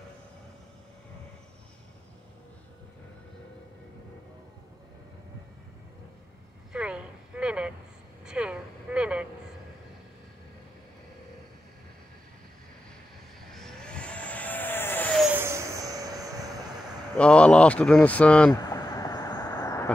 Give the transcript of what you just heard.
3 minutes, 2 minutes. Oh, I lost it in the sun.